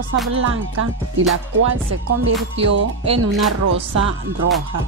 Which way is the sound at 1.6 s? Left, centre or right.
Right.